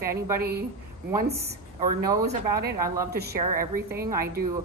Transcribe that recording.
Anybody wants or knows about it, I love to share everything. I do.